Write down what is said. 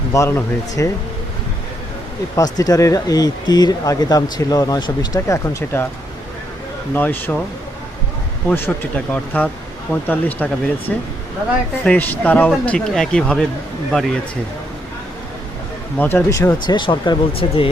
বাড়ানো হয়েছে। এই 5 লিটারের এই তীর আগে দাম ছিল 920 টাকা, এখন সেটা 965 টাকা, অর্থাৎ 45 টাকা বেড়েছে। ফ্রেশ তারাও ঠিক একইভাবে বাড়িয়েছে। মজার বিষয় হচ্ছে সরকার বলছে যে